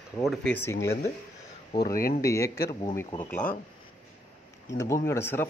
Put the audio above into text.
Road ஃபேஸிங்லேருந்து ஒரு 2 acre பூமி கொடுக்கலாம். இந்த பூமியோட சிறப்பு.